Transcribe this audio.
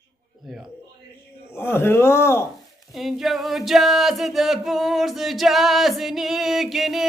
اینجا جاز ده پورس جاز نیکنی.